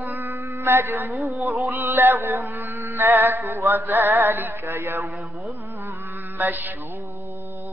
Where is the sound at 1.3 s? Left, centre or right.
Right.